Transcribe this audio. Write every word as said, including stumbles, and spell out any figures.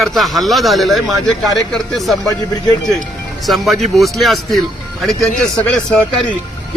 प्रकारचा हल्ला झालेला आहे. माझे कार्यकर्ते संभाजी ब्रिगेडचे संभाजी भोसले असतील आणि त्यांचे सगळे सहकारी.